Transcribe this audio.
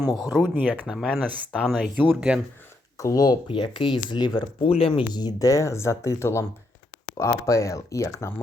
Грудні, як на мене, стане Юрген Клопп, який з Ліверпулем йде за титулом АПЛ. І, як на